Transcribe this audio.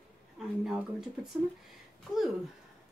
I'm now going to put some glue.